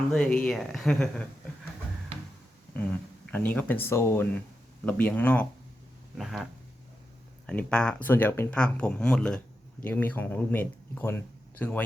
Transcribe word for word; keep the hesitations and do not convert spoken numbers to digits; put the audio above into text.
ด้วยไอ้เหี้ย อืมอันนี้ก็เป็นโซนระเบียงนอก นะฮะ อันนี้ป้าส่วนใหญ่เป็นผ้าของผมทั้งหมดเลยอันนี้ก็มีของ roommate อีกคน ซึ่งไว้